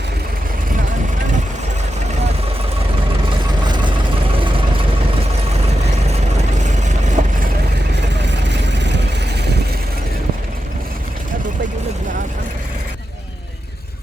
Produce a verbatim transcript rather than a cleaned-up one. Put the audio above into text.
Na ano na, napunta na agad. Ado pa yung na ata.